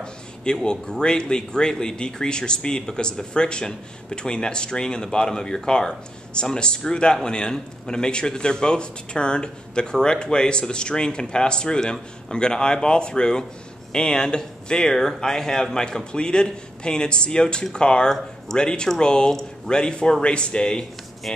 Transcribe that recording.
It will greatly, greatly decrease your speed because of the friction between that string and the bottom of your car. So I'm going to screw that one in. I'm going to make sure that they're both turned the correct way so the string can pass through them. I'm going to eyeball through, and there I have my completed painted CO2 car ready to roll, ready for race day.